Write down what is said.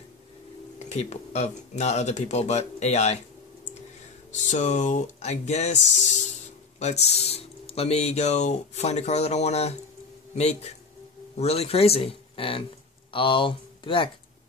People, of not other people, but AI. So I guess let me go find a car that I want to make really crazy, and I'll be back.